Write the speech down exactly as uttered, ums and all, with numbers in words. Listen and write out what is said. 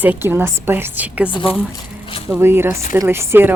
Які в нас перчики з вами виростили всі.